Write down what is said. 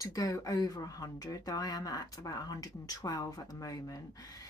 to go over 100, though I am at about 112 at the moment.